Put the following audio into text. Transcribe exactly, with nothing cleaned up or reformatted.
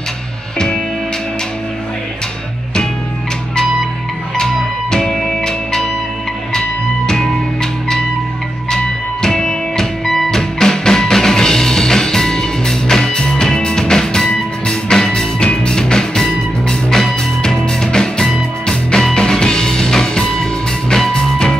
(no speech)